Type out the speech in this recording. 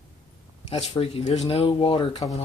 That's freaky. There's no water coming